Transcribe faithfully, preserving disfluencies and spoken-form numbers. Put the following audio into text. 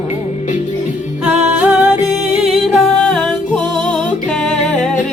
아리랑 고개를.